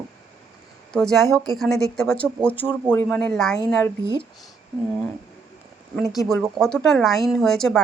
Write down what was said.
তো যাই হোক, এখানে দেখতে পাচ্ছ প্রচুর পরিমাণে লাইন আর ভিড়। মানে কি বলবো, কতটা লাইন হয়েছে।